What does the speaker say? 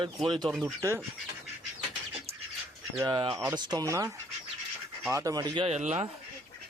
கோழி திறந்து விட்டு இதை அடைச்சிட்டோம்னா ஆட்டோமேட்டிக்காக எல்லாம்.